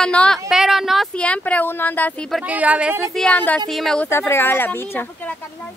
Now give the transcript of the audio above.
No, pero no siempre uno anda así, porque yo a veces sí ando así, me gusta fregar a la bicha. Porque la Camila.